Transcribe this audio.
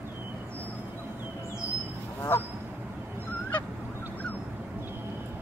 (no speech)